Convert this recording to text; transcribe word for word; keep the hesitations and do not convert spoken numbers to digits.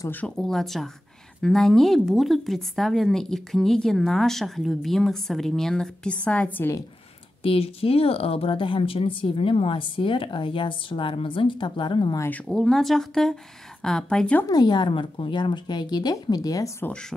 Açılışı olacaq. На ней будут представлены и книги наших любимых современных писателей. Deyir ki, burada həmçinin sevimli müasir yazıçılarımızın kitabları nümayiş olunacaqdır. Пойдем на ярмарку? Yarmarkaya gedəkmi deyə soruşur.